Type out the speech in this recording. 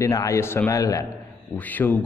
Dhinaca Somaliland uu show.